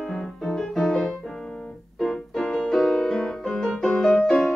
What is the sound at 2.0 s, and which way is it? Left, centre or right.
Music, centre.